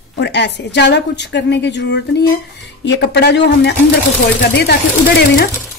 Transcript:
और ऐसे, ज्यादा कुछ करने की जरूरत नहीं है। ये कपड़ा जो हमने अंदर को फोल्ड कर दिया ताकि उधड़े भी ना।